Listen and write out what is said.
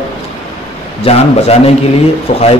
जान बचाने के लिए सुखाए।